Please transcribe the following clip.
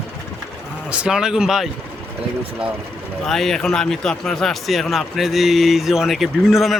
আসসালামু আলাইকুম ভাই। ওয়ালাইকুম সালাম। ভাই, এখন আমি তো আপনার কাছে আসছি, এখন আপনি যে এই যে অনেকে বিভিন্ন রকমের।